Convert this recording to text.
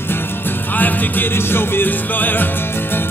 I have to get a showbiz lawyer.